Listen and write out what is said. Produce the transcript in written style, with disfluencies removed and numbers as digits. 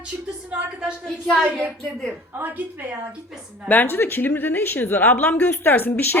Çıktısını arkadaşlar 2 ay bekledim. Ama gitme ya, gitmesinler. Bence de Kilimli'de ne işiniz var? Ablam göstersin bir şey.